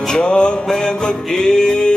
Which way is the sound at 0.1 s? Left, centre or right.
Left.